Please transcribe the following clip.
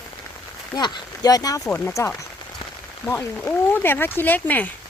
เนี่ย ยอดหน้าฝนนะเจ้า เหมาะอยู่ โอ้ แม่ผักขี้เหล็กแม่